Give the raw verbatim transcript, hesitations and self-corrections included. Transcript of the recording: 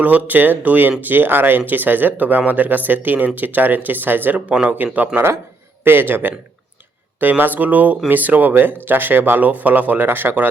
হচ্ছে দুই ইঞ্চি, আড়াই ইঞ্চি সাইজের, তবে আমাদের কাছে তিন ইঞ্চি, চার ইঞ্চি সাইজের পোনাও কিন্তু আপনারা পেয়ে যাবেন। তো এই মাছগুলো মিশ্রভাবে চাষে ভালো ফলাফলের আশা করা।